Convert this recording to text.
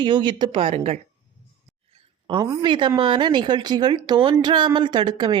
யூகித்து பாருங்கள். அவ்விதமான நிகழ்ச்சிகள் தோன்றாமல் தடுக்க.